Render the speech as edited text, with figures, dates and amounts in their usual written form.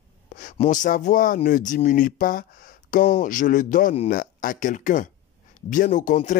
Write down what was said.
Mon savoir ne diminue pas quand je le donne à quelqu'un. Bien au contraire.